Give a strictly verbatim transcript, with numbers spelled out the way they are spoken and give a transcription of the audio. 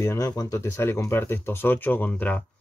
¿No? Cuánto te sale comprarte estos ocho contra.